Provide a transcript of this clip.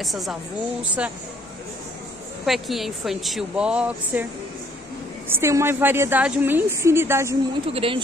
Peças avulsa, cuequinha infantil boxer. Tem uma variedade, uma infinidade muito grande.